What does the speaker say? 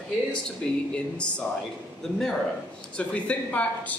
Appears to be inside the mirror. So if we think back